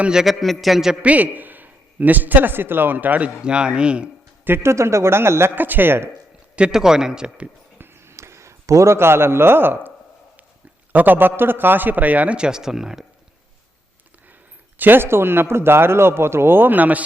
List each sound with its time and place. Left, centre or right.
0.1 s a man's voice: centre
0.3 s a man's voice: centre
1.0 s a man's voice: right
4.4 s speech: right
5.5 s a man's voice: right
6.6 s a man's voice: centre
7.8 s a sound: right
10.9 s a man's voice: right; by 13.1 s centre
14.8 s a man's voice: right